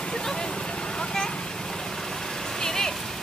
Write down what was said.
Oke. Sendiri.